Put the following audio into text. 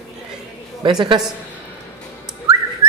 Ven, cejas.